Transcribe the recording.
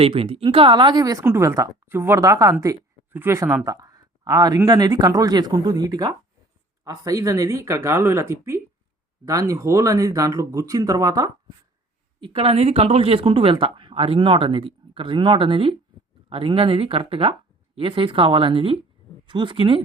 అయిపోయింది. ఇంకా అలాగే వేసుకుంటూ వెళ్తా చివరి దాకా అంతే సిచ్యువేషన్ అంతా. ఆ రింగ్ అనేది కంట్రోల్ చేసుకుంటూ నీట్గా ఆ సైజ్ అనేది ఇక్కడ గాల్లో ఇలా తిప్పి దాన్ని హోల్ అనేది దాంట్లో గుచ్చిన తర్వాత ఇక్కడ అనేది కంట్రోల్ చేసుకుంటూ వెళ్తా. ఆ రింగ్ not అనేది ఇక్కడ రింగ్ not అనేది ఆ రింగ్ అనేది కరెక్ట్గా ఏ సైజ్ కావాలనేది చూసుకుని.